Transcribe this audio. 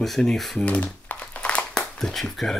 With any food that you've got.